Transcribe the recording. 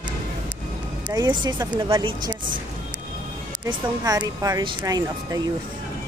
Diocese of Novaliches, Kristong Hari Parish Shrine of the Youth.